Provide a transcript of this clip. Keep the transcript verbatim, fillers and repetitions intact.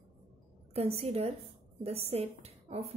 Consider the set of.